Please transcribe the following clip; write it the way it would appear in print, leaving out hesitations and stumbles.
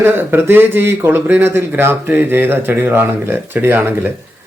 പ്രത്യേകിച്ച് ഈ കൊളുബ്രീനത്തിൽ ഗ്രാഫ്റ്റ് ചെയ്ത ചെടിയാണെങ്കിൽ